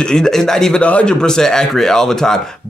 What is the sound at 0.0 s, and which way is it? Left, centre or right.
Speech, centre.